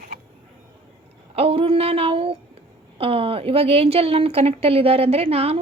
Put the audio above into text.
ಅವ್ರನ್ನ ನಾವು ಇವಾಗ ಏಂಜಲ್ ನನ್ನ ಕನೆಕ್ಟಲ್ಲಿದ್ದಾರೆ ಅಂದರೆ ನಾನು.